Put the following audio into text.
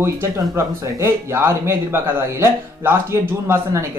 Z1 Pro அப்படின்னு சொல்லிட்டு யாருமே எதிர்பார்க்காத வகையில last year June மாசம் நினைக்கிறேன்.